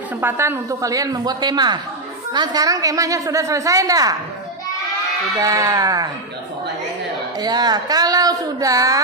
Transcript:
Kesempatan untuk kalian membuat kemah. Nah, sekarang kemahnya sudah selesai enggak? Sudah. Ya, kalau sudah.